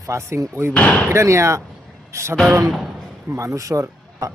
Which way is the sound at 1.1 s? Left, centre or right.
Right.